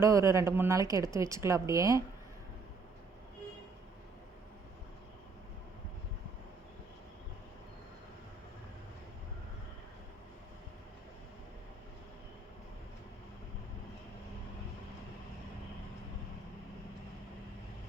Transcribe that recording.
ஒரு 2-3 நாளைக்கு எடுத்து வச்சுக்கலாம் அப்படியே.